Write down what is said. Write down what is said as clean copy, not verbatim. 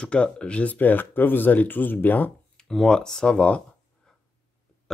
Tout cas, j'espère que vous allez tous bien. Moi, ça va.